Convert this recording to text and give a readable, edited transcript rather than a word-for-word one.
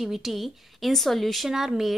In solution are made.